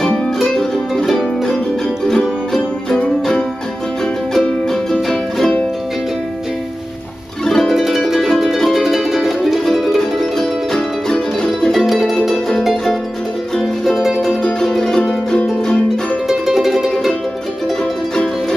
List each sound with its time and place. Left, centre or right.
0.4 s music: centre
4.3 s music: centre
7.4 s music: centre
7.7 s music: centre
9.9 s music: centre
11.8 s music: centre
16.3 s music: centre